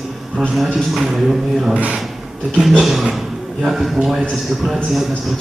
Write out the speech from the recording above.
Рожнятівської районної ради. Таким чином, як відбувається співпраця, як нас